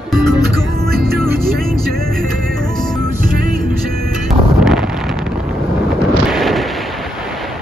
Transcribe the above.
I'm going through changes, changes.